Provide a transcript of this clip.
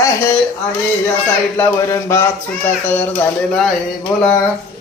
आहे आणि या साईडला वरण भात सुद्धा तयार झालेला आहे. बोला.